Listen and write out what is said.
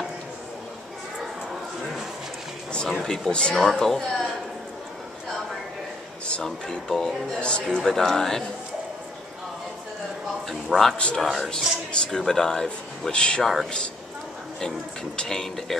Some people snorkel. Some people scuba dive. And rock stars scuba dive with sharks in contained areas.